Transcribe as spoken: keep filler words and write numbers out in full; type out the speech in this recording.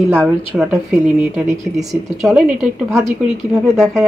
লাউয়ের ছোলাটা ফেলিনি, এটা রেখে দিছি। তো চলেন এটা একটু ভাজি করি কিভাবে দেখায়।